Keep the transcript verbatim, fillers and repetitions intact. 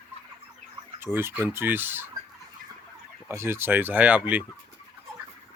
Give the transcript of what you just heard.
चोवीस पंचवीस अशी साईज आहे आपली.